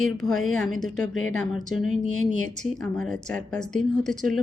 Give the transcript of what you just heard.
ভয়ে আমি দুটো ব্রেড আমার জন্যই নিয়ে নিয়েছি। আমার আর 4-5 দিন হতে চললো।